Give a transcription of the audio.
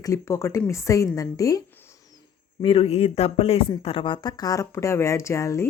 Clip ఒకటి miss అయ్యిందండి. మీరు ఈ దబ్బలేసిన తర్వాత కారపొడి అవి యాడ్ చేయాలి.